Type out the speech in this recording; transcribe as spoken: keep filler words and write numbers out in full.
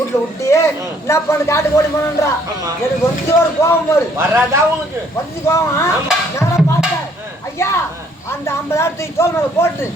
வீட்டுல விட்டு என்ன பண்ணு காட்டுக்கு ஓடி போனன்றா. ஆமா. எனக்கு வந்து ஒரு கோவம் வரும். வராதா உனக்கு? வந்து கோவம். ஆமா. நேரா பார்த்தேன். ஐயா, அந்த ஐம்பதாயிரத்துக்கு தோல் மேல போட்டு.